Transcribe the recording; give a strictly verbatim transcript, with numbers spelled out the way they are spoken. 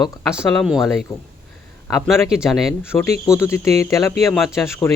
আসসালামু আলাইকুম। আপনারা কি জানেন সঠিক পদ্ধতিতে তেলাপিয়া মাছ চাষ করে?